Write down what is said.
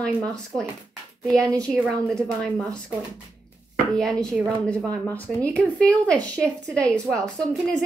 Masculine. The energy around the Divine Masculine. The energy around the Divine Masculine. You can feel this shift today as well. Something is